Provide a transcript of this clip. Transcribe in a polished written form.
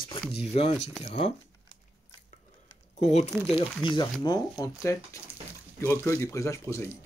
Esprit divin, etc., qu'on retrouve d'ailleurs bizarrement en tête du recueil des présages prosaïques.